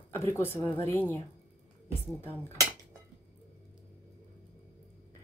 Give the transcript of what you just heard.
Абрикосовое варенье и сметанка.